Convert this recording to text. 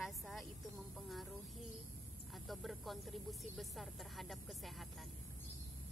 Rasa itu mempengaruhi atau berkontribusi besar terhadap kesehatan.